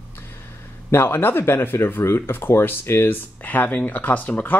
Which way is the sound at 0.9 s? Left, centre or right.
Left.